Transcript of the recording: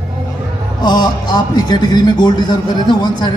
आप एक कैटेगरी में गोल्ड डिजर्व कर रहे थे, वन साइडेड।